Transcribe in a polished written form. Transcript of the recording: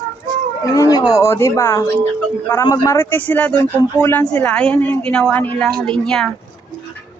Tingnan nyo, oo, di ba? Para magmarites sila doon, kumpulan sila. Ayan na yung ginawa nila, linya.